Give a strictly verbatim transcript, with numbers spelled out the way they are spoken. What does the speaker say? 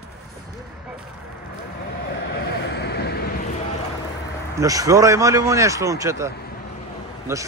На шофьора има ли му нещо, момчета? На шофьора.